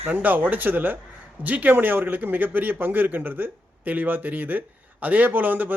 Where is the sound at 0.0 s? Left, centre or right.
Right.